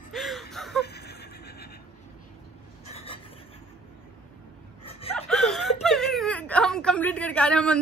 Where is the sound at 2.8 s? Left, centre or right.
Centre.